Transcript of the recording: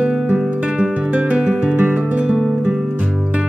(no speech)